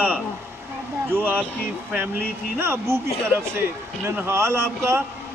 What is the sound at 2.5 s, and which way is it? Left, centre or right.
Speech, right.